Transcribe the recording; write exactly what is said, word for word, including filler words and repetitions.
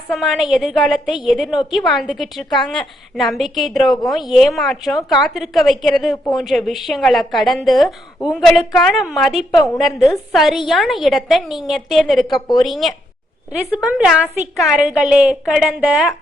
பிரகாசமான எதிர்காலத்தை எதிர்நோக்கி வாழ்ந்துகிட்டு இருக்காங்க. நம்பிக்கை துரோகம், ஏமாற்றம், காத்திருக்க வைக்கிறது போன்ற விஷயங்களை கடந்து உங்களுக்கான மதிப்பை உணர்ந்து சரியான இடத்தை நீங்க தேர்ந்தெடுக்க போறீங்க. ரிஷபம் ராசிக்காரர்களே, கடந்த